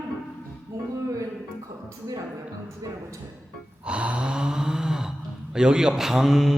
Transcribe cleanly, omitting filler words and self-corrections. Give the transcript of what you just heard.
몽골 두 개라고요. 방 두 개라고 쳐요. 아, 여기가 방.